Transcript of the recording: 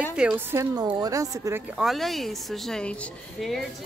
Vai ter o cenoura, segura aqui. Olha isso, gente. Verde.